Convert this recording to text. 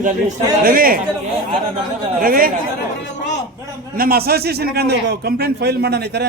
ರವಿ, ರವಿ, ನಮ್ಮ association complaint file ಮಾಡೋಣ ಈ ಥರ.